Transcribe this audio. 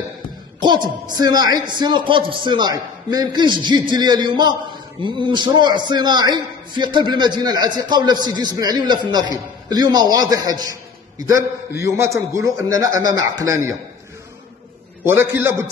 قطب صناعي، سير القطب الصناعي، ما يمكنش تجي دير لي اليوم مشروع صناعي في قلب المدينة العتيقة ولا في سيدي يوسف بن علي ولا في النخيل. اليوم واضح هذا الشيء. إذا اليوم تنقولوا اننا امام عقلانية، ولكن لابد.